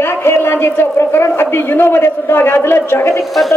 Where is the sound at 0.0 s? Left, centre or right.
Left.